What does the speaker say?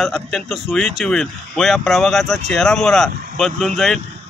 अत्यंत सोयीची होईल व या प्रभागाचा चेहरामोहरा बदलून जाईल.